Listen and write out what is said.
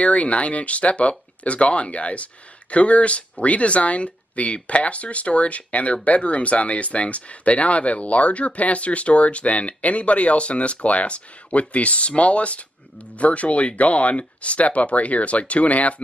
9-inch step-up is gone, guys. Cougars redesigned the pass-through storage and their bedrooms on these things. They now have a larger pass-through storage than anybody else in this class, with the smallest, virtually gone, step-up right here. It's like 2.5